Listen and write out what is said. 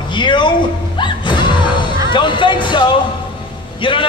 You? Don't think so. You don't